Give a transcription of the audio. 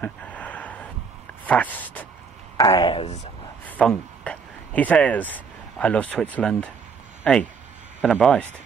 Fast as funk. He says, I love Switzerland. Hey, but I'm biased.